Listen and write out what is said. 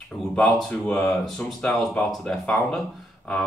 Who would bow to, some styles bow to their founder.